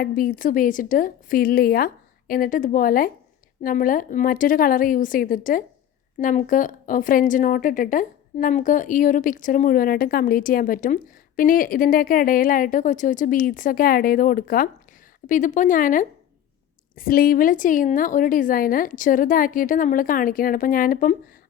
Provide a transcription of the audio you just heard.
Beads ഉപയോഗിച്ചിട്ട് fill ചെയ്യുക. എന്നിട്ട് ഇതുപോലെ നമ്മൾ മറ്റൊരു കളർ യൂസ് ചെയ്തിട്ട് നമുക്ക് ഫ്രഞ്ച് not ഇട്ടിട്ട് നമുക്ക് ഈ ഒരു പിക്ചർ മുഴുവനായിട്ടും കംപ്ലീറ്റ് ചെയ്യാൻ പറ്റും. പിന്നെ ഇതിന്റെയൊക്കെ ഇടയിലായിട്ട് കൊച്ചു കൊച്ചു ബീഡ്സൊക്കെ ആഡ് ചെയ്ത് കൊടുക്കുക. അപ്പോൾ ഇതിപ്പോൾ ഞാൻ സ്ലീവിൽ ചെയ്യുന്ന ഒരു ഡിസൈന് ചെറുതാക്കിയിട്ട് നമ്മൾ കാണിക്കുന്നതാണ്. അപ്പോൾ ഞാനിപ്പം